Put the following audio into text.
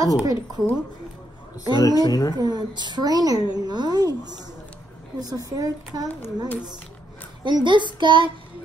That's pretty cool. Is that a trainer? Trainer, nice. There's a fairy cat, nice. And this guy.